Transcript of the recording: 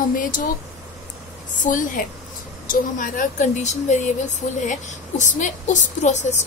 हमें जो फुल है, जो हमारा condition variable full है, उसमें उस प्रोसेस।